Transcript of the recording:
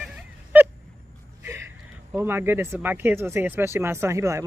Oh my goodness, if my kids was here, especially my son, he'd be like,